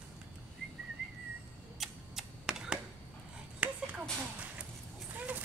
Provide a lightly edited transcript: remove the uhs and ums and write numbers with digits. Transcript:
He's a good boy. Isn't that a